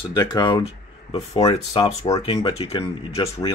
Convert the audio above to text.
the code before it stops working, but you can just